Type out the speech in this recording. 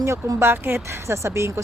Nyo kung bakit, sasabihin ko.